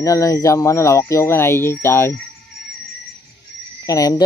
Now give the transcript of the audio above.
Nó lên sao mà nó lọt vô cái này vậy trời. Cái này em.